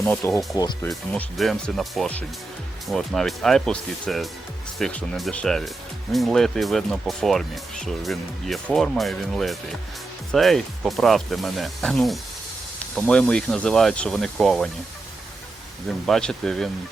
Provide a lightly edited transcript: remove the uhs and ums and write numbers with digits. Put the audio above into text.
Воно того коштує, тому що дивимося на поршень. От навіть айповський, це з тих, що не дешеві. Він литий, видно по формі, що він є форма і він литий. Цей, поправте мене, ну, по-моєму, їх називають, що вони ковані. Він, бачите, він.